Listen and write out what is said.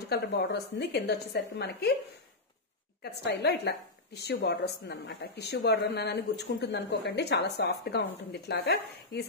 Colour border వస్తుంది. కింద వచ్చేసరికి మనకి ఇక్కత్ స్టైల్లో ఇట్లా టిష్యూ బార్డర్ వస్తుంది అనమాట. టిష్యూ బార్డర్ అన్నానని గుచ్చుకుంటుంది అనుకోకండి, చాలా సాఫ్ట్ గా ఉంటుంది ఇట్లాగా. ఈ